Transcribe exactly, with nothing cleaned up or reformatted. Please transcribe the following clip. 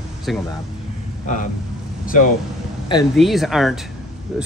Single knob. Um, so, and these aren't.